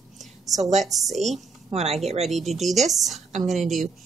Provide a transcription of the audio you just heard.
So let's see, when I get ready to do this, I'm going to do